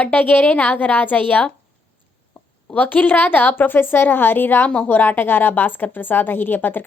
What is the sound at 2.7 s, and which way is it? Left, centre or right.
A woman's voice, left.